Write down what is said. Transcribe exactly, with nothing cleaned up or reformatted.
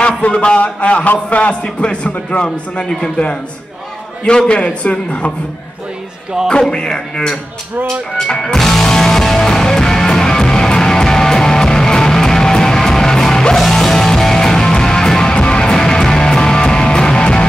Careful about uh, how fast he plays on the drums, and then you can dance. You'll get it soon enough. Please, God. Kom igen nu! Brooke.